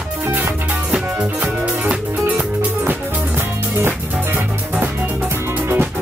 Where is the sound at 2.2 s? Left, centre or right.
Right.